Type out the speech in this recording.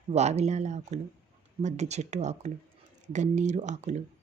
వావిలాల ఆకులు, మద్ది చెట్టు ఆకులు, గన్నేరు ఆకులు.